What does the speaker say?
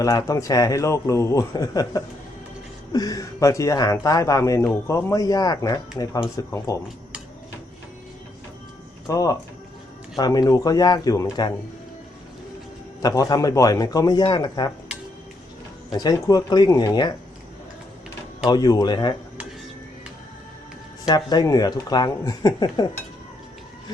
ลาต้องแชร์ให้โลกรู้ บางทีอาหารใต้บางเมนูก็ไม่ยากนะ ในความรู้สึกของผม ก็ บางเมนูก็ยากอยู่เหมือนกัน แต่พอทำบ่อยๆมันก็ไม่ยากนะครับ อย่างเช่นคั่วกลิ้งอย่างเงี้ย เอาอยู่เลยฮะ แซบได้เหงื่อทุกครั้ง